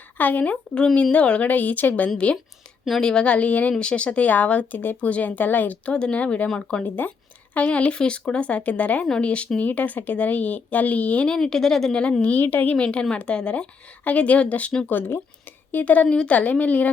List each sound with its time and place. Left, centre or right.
0.2 s a woman's voice: left
2.1 s a woman's voice: centre
11.3 s speech: centre
12.2 s a woman's voice: left
12.7 s a woman's voice: centre
14.8 s a woman's voice: left